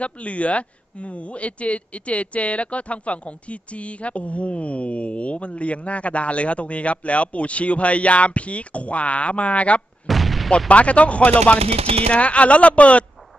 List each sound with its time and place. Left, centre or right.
0.0 s a man's voice: left
10.0 s artillery fire: centre
10.7 s a man's voice: left